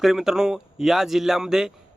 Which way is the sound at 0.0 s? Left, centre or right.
Centre.